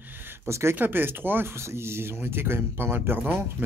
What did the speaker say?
Parce qu'avec la PS3, ils ont été quand même pas mal perdants.